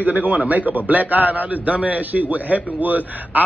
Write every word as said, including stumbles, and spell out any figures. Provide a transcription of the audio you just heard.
A nigga wanna make up a black eye and all this dumb ass shit. What happened was I